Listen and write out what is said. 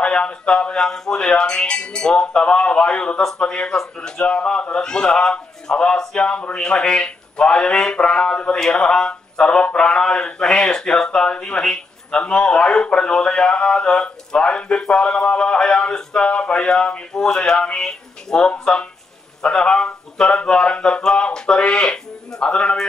స్థాపయామి స్థాపయామి పూజయామి. ఓం తవా వాయురుతస్పదేతస్తుర్జామాతరద్భుతః అవాస్యాం వృణీమహే వాయవే ప్రాణాధిపతయే నమః. సర్వప్రాణాయ విద్మహే యష్టిహస్తాయ ధీమహి తన్నో వాయు ప్రచోదయాత్. వాయుం దిక్పాలకమావాహయామి స్థాపయామి పూజయామి. ఓం సం తతః ఉత్తరద్వారం గత్వా ఉత్తరే అదరణవే.